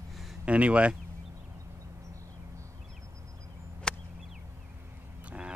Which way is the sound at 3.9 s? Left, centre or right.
Centre.